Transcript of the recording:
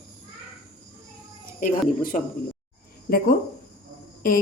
এইভাবে নেব সবগুলো। দেখো।